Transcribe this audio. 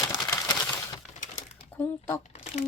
콩떡.